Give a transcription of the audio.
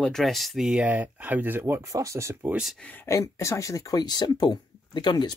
I'll address the how does it work first, I suppose. It's actually quite simple. The gun gets